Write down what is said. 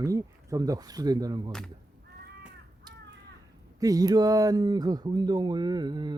좀 더 흡수된다는 겁니다. 이러한 그 운동을